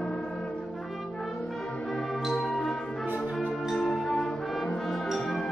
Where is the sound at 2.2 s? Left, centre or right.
Centre.